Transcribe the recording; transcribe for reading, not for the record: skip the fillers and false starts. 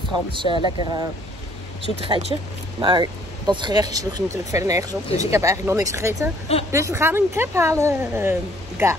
Frans lekkere zoetigheidje. Maar dat gerechtje sloeg ze natuurlijk verder nergens op. Dus ik heb eigenlijk nog niks gegeten. Dus we gaan een crepe halen. Ga.